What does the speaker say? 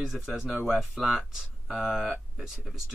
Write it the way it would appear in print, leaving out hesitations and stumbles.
If there's nowhere flat, if it's